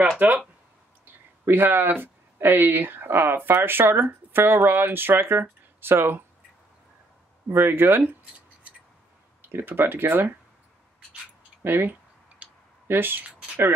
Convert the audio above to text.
Wrapped up. We have a fire starter, ferro rod and striker. So very good. Get it put back together. Maybe. Ish. There we go.